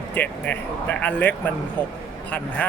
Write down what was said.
7ไงแต่อันเล็กมัน6,500